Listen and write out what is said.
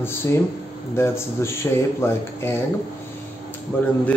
See, that's the shape like egg, but in this